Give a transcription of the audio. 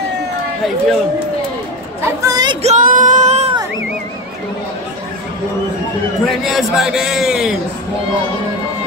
How you feeling? I'm feeling good! Premiers, baby!